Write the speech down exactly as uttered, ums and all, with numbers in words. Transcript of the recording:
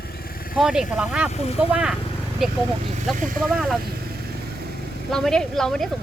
พอเด็กสารภาพคุณก็ว่าเด็กโกหกอีก แล้วคุณก็มาว่าเราอีก เราไม่ได้เราไม่ได้สง